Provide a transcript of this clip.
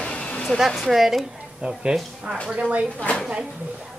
So that's ready. Okay. All right, we're gonna lay you flat, okay?